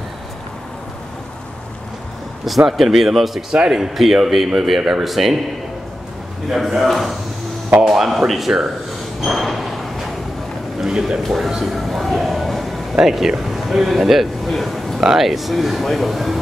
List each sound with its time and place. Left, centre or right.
2.4 s speech: centre
3.5 s speech: centre
6.5 s speech: centre
9.2 s a sound: centre
10.8 s speech: centre
11.2 s a sound: centre
12.9 s a man's voice: centre